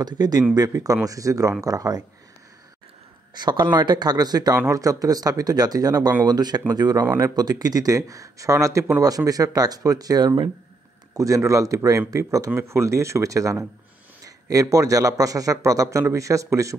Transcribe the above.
থেকে দিনব্যাপী কর্মসূচি গ্রহণ করা হয়। সকাল 9টায় খাগড়াছড়ি টাউন হল চত্বরে স্থাপিত জাতির জনক বঙ্গবন্ধু শেখ মুজিবুর রহমানের প্রতিকৃতিতে শরণার্থী পুনর্বাসন বিষয়ক task force chairman Kujendralal Tripura MP প্রথমে ফুল দিয়ে শুভেচ্ছা জানান। এরপর জেলা প্রশাসক প্রতাপচন্দ্র বিশ্বাস, পুলিশ।